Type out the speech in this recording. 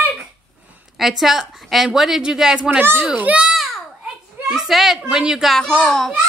And what did you guys want to do? You said when you got home.